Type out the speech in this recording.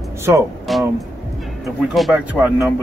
So if we go back to our numbers.